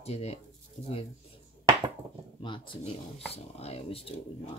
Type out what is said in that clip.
Did it with matzo meal, so I always do it with matzo.